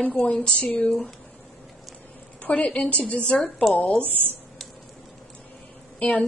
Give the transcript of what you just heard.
I'm going to put it into dessert bowls and